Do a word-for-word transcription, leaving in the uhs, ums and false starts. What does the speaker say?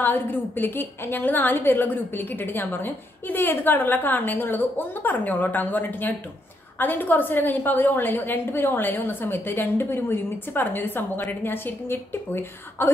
ആ ഒരു ഗ്രൂപ്പിലേക്ക്, ഞങ്ങൾ നാല് പേരുള്ള ഗ്രൂപ്പിലേക്ക് ഇട്ടിട്ട് ഞാൻ പറഞ്ഞു, ഇത് ഏത് കളറിലാണ് കാണണേന്നുള്ളത് ഒന്ന് പറഞ്ഞോളൂ കേട്ടോ എന്ന് പറഞ്ഞിട്ട് ഞാൻ ഇട്ടു. അതുകൊണ്ട് കുറച്ച് നേരം കഴിഞ്ഞപ്പോൾ അവർ ഓൺലൈനിൽ, രണ്ടുപേരും ഓൺലൈനിൽ വന്ന സമയത്ത് രണ്ടുപേരും ഒരുമിച്ച് പറഞ്ഞൊരു സംഭവം കണ്ടിട്ട് ഞാൻ ശരിക്കും ഞെട്ടിപ്പോയി. അവർ